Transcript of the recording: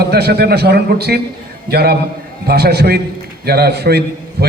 শ্রদ্ধার সাথে আমরা স্মরণ করছি যারা ভাষা শহীদ, যারা শহীদ।